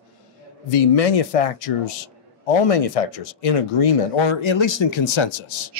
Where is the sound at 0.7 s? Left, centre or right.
Left.